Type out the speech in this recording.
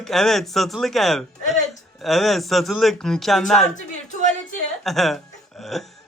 Evet, satılık ev. Evet. Evet, satılık, mükemmel. 3+1 tuvaleti.